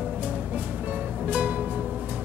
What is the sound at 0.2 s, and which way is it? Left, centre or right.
Music, right.